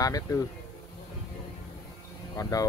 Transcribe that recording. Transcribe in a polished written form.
3,4 m. Còn đầu.